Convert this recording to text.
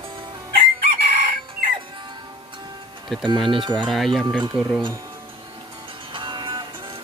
Ditemani suara ayam dan burung.